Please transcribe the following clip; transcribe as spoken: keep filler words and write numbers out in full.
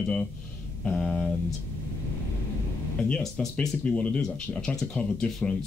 And and yes, that's basically what it is actually. I try to cover different.